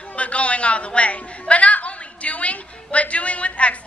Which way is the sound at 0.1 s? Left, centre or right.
Left.